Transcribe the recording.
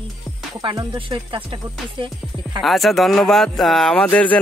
খুব আনন্দের সহিত কাজটা করতেছে। আচ্ছা, ধন্যবাদ। আমাদের যে